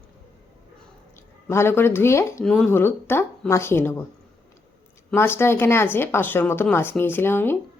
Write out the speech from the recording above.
ভালো করে ধুয়ে নুন হলুদটা মাখিয়ে নেব। মাছটা এখানে আছে 500-র মতন মাছ নিয়েছিলাম আমি।